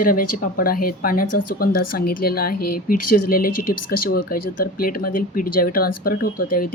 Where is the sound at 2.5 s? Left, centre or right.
Left.